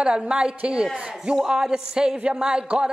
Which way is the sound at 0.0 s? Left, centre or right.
Right.